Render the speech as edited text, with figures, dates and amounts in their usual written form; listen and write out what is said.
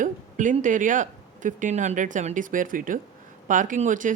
Plinth area 1570 square feet. Parking వచ్చేసి.